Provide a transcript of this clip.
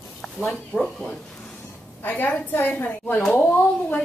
Like Brooklyn. I gotta tell you, honey. Went all the way.